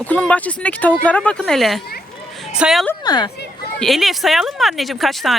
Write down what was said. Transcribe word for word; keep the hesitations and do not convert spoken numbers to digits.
Okulun bahçesindeki tavuklara bakın hele. Sayalım mı? Elif, sayalım mı anneciğim kaç tane?